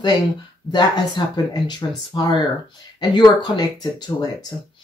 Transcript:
Thing that has happened and transpired, and you are connected to it.